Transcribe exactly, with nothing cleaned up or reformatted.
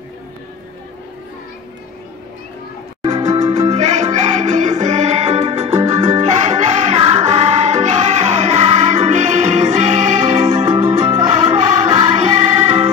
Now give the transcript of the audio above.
Bekle bizi, hep beraber gelen biziz. Topulayız.